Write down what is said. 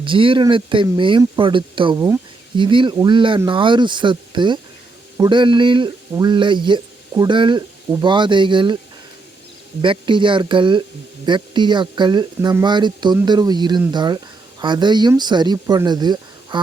ஜீரணத்தை மேம்படுத்தவும் இதில் உள்ள நார் சத்து உடலில் உள்ள குடல் உபாதைகள், பாக்டீரியாக்கள் இந்த மாதிரி தொந்தரவு இருந்தால் அதையும் சரி பண்ணுது.